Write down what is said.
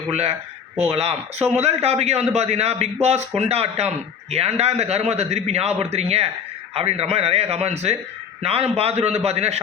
போகலாம். ஸோ முதல் டாப்பிக்கே வந்து பார்த்தீங்கன்னா பிக் பாஸ் கொண்டாட்டம். ஏன்டா இந்த கருமத்தை திருப்பி ஞாபகப்படுத்துறீங்க அப்படின்ற மாதிரி நிறைய கமெண்ட்ஸு நானும் பார்த்துட்டு வந்து பார்த்தீங்கன்னா.